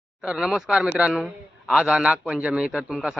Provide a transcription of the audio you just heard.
तर नमस्कार मित्रांनो, आज हा नागपंचमी. तर तुमका.